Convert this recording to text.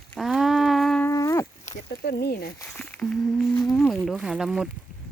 ป๊าด เก็บแต่ต้นนี่นะ มึงดูค่ะละมุด